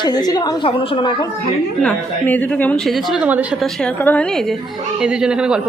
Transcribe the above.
সেজেছিল, আমি খাবো না শোনাম এখন না। মেয়ে দুটো কেমন সেজেছিল তোমাদের সাথে শেয়ার করা হয়নি। এই যে এই দুজন এখানে গল্প।